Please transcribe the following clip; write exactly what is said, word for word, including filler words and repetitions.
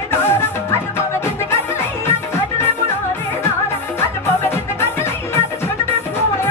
اج بھاویں جند کڈھ لئی، اج چھڈ دے پرانے لارا۔ اج بھاویں جند کڈھ لئی، اج چھڈ دے سوہنیا۔